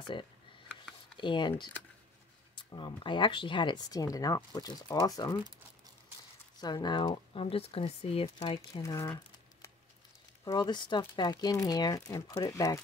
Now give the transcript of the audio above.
And I actually had it standing up, which is awesome. So now I'm just going to see if I can put all this stuff back in here and put it back.